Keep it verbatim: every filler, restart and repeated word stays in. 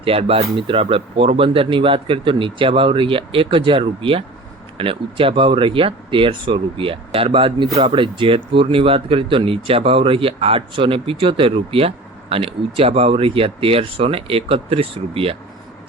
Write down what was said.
ત્યારબાદ મિત્રો, આપણે પોરબંદરની વાત કરીએ તો નીચા ભાવ રહ્યા એક હજાર રૂપિયા અને ઊંચા ભાવ રહ્યા તેરસો રૂપિયા. ત્યારબાદ મિત્રો, આપણે જેતપુરની વાત કરીએ તો નીચા ભાવ રહ્યા આઠસો ને પિચોતેર રૂપિયા અને ઊંચા ભાવ રહ્યા તેરસો ને એકત્રીસ રૂપિયા.